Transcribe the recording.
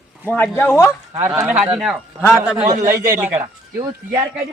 હું હાજ જાઉં હો. હા, તમે હાજી ના આવો. હા, તમે ફોન લઈ જાય એટલે કડા. કેવું તૈયાર કરી.